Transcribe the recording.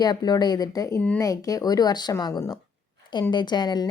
Upload ചെയ്തിട്ട് ഇന്നേക്ക് ഒരു വർഷമാകുന്നു. എന്റെ ചാനലിന്.